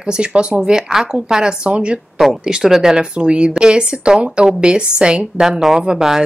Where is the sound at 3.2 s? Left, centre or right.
Right.